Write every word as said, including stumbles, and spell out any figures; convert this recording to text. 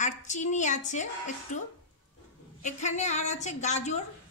আর চিনি আছে একটু। এখানে আর আছে গাজর।